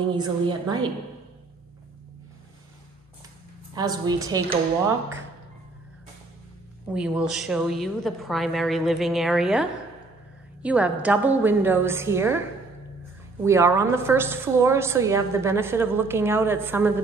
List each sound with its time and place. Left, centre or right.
0.1 s a woman's voice: centre
3.7 s a woman's voice: centre
6.9 s a woman's voice: centre
13.4 s a woman's voice: centre